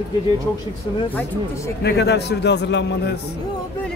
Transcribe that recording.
Geceye çok şıksınız. Ay çok teşekkür ederim. Ne kadar sürdü hazırlanmanız? Yo, böyle.